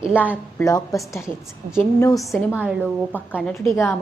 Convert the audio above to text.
ఇలా block buster hits ఎన్నో సినిమాలలో ఓ పక్క నటుడిగా.